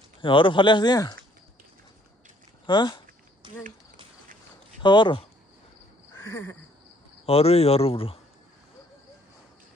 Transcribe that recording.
हरू फल्या यहाँ। हरू हरू हरू ब्रो।